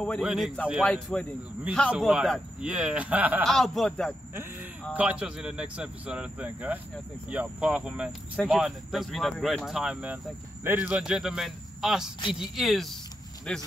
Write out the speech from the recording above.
Wedding meets a white wedding. How about that? Yeah. How about that? Catch us in the next episode, I think, right? Yeah, I think so. Yeah, powerful, man. Thank you. Man, it's been a great time, man. Thank you. Ladies and gentlemen, as it is, this